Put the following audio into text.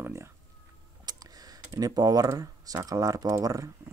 Ya. Ini power, sakelar power.